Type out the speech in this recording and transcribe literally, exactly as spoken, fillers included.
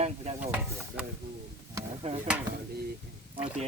งรู้จักบ่บ่เตียง โดยผู้ เตียงเกาหลี บ่เตียง.